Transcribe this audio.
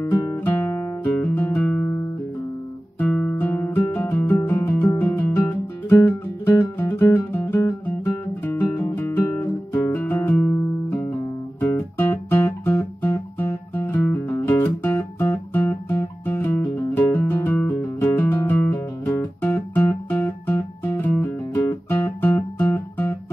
(no speech)